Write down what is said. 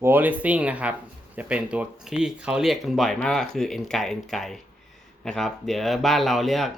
โวลิซิ่งนะครับ จะเป็นตัวที่เขาเรียกกันบ่อยมากก็คือ Enkei Enkei นะครับ เดี๋ยวบ้านเราเรียก